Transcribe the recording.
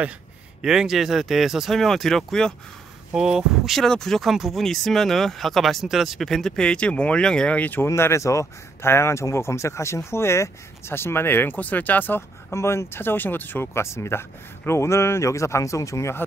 여행지에 대해서 설명을 드렸고요. 혹시라도 부족한 부분이 있으면은 아까 말씀드렸다시피 밴드페이지 몽월령 여행하기 좋은 날에서 다양한 정보 검색하신 후에 자신만의 여행 코스를 짜서 한번 찾아오시는 것도 좋을 것 같습니다. 그리고 오늘은 여기서 방송 종료하도록.